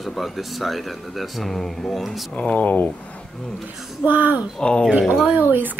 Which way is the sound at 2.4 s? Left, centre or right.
Left.